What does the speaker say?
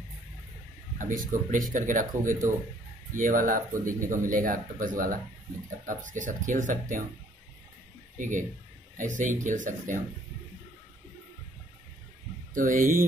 अब इसको प्रेस करके रखोगे तो ये वाला आपको देखने को मिलेगा, ऑक्टोपस वाला, मतलब आप इसके साथ खेल सकते हो, ठीक है, ऐसे ही खेल सकते हो। तो यही।